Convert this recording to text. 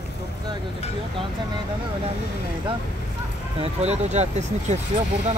Çok güzel gözüküyor. Dante Meydanı önemli bir meydan. Toledo Caddesi'ni kesiyor. Buradan